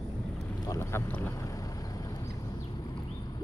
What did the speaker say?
ถอดแล้วครับถอดแล้วครับ